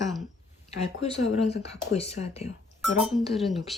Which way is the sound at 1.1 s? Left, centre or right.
Left.